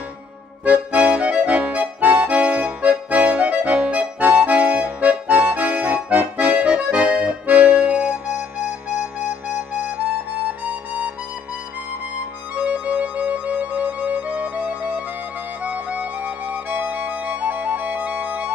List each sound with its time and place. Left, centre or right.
0.7 s accordion: right
10.6 s harmonica: right
12.5 s music: right